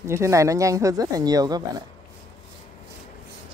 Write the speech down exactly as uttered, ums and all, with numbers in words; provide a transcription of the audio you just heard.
Như thế này nó nhanh hơn rất là nhiều các bạn ạ.